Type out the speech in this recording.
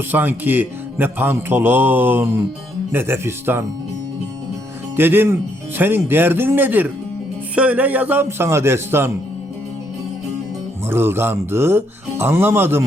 Sanki ne pantolon ne de fistan. Dedim senin derdin nedir? Söyle yazam sana destan. Mırıldandı, anlamadım.